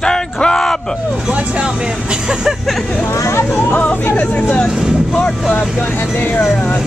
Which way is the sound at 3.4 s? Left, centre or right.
Left.